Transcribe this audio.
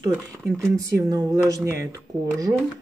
Что интенсивно увлажняет кожу.